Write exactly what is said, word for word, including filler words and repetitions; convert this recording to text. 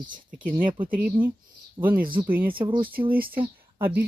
Такі не потрібні, вони зупиняться в рості листя, а більш